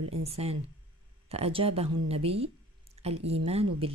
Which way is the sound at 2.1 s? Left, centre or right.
Centre.